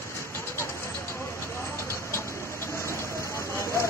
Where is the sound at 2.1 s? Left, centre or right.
Left.